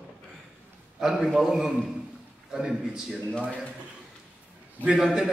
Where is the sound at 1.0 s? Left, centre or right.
Centre.